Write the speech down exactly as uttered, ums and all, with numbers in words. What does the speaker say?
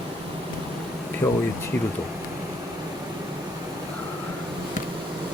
뼈의 뒤로도.